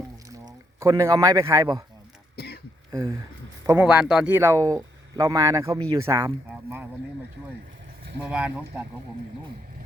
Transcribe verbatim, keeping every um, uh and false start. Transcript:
น้อง คนหนึ่งเอาไม้ไปขายบ่ เออเพราะเมื่อวานตอนที่เราเรามานะเขามีอยู่สาม ครับมาวันนี้มาช่วย เมื่อวานผมตัดของผมอยู่นู่น